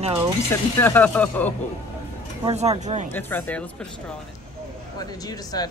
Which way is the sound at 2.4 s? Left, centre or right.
Centre.